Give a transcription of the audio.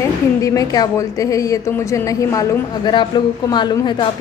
हिंदी में क्या बोलते हैं ये तो मुझे नहीं मालूम। अगर आप लोगों को मालूम है तो आप।